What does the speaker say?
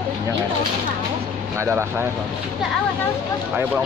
Ini nggak enak. Nggak ada rasanya soalnya. Ayo pulang.